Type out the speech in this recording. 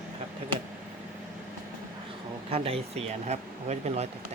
ครับถ้าเกิด ของท่านใดเสียนะครับมันก็จะเป็นรอยแต